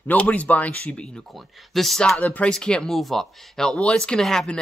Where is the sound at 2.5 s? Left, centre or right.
Centre.